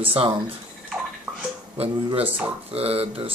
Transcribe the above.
The sound when we reset, there's